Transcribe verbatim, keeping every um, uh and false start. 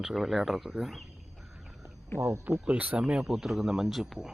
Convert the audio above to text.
விளையாடுறதுக்கு. வா, பூக்கள் செம்மையாக பூத்துருக்கு இந்த மஞ்சள் பூ.